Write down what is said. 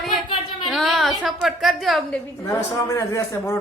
હા, સપોર્ટ કરજો અમને બીજું. હવે 6 મહિના જ રહેશે.